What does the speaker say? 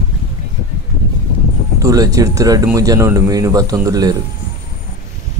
ತೂಲೆ ಚಿರ್ತ್ ರಡ್ಡ್ ಮೂಜಿ ಜನ ಉಂಡು ಮೀನ್ ಪತ್ತೊಂದುಲ್ಲೆರ್.